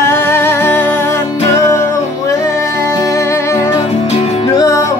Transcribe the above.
Noel, Noel.